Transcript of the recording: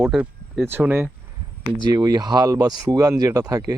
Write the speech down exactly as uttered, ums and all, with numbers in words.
বোটের পেছনে যে ওই হাল বা সুগান যেটা থাকে।